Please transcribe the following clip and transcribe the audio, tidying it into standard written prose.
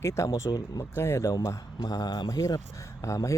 Kita mo, so kaya daw mahirap.